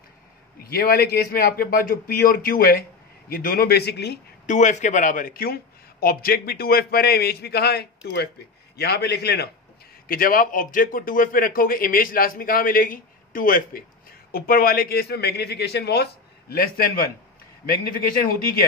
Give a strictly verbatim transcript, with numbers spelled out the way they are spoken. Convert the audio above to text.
ये वाले केस में आपके पास जो P और Q है ये दोनों basically to F के बराबर है। क्यों? ऑब्जेक्ट भी टू एफ पर है, इमेज भी कहाँ है? टू एफ पे। यहां पे लिख लेना कि जब आप ऑब्जेक्ट को टू एफ पे रखोगे इमेज लास्ट में कहाँ मिलेगी? टू एफ पे। ऊपर वाले केस में magnification was less than one. Magnification होती क्या है?